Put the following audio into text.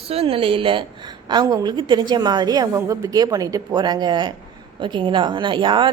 சூழ்நிலையில் அவங்கவுங்களுக்கு தெரிஞ்ச மாதிரி அவங்கவுங்க பிஹேவ் பண்ணிட்டு போகிறாங்க. ஓகேங்களா? ஆனால் யார்